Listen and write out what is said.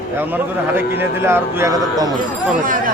এখন মনে করেন হাটে কিনে দিলে আর 2-1 হাজার কম হবে।